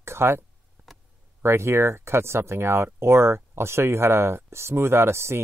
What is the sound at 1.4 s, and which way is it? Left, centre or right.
Speech, right.